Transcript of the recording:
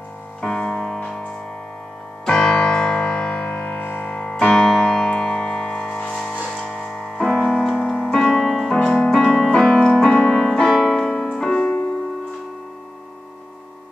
(no speech)